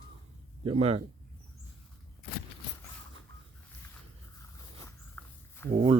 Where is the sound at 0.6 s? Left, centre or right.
Right.